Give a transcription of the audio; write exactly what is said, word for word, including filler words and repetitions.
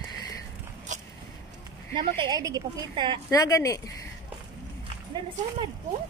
Naman kay I D gipakita. Na gani. Na nasamad ko.